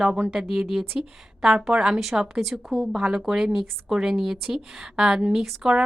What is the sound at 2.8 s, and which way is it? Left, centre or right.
A woman's voice, centre.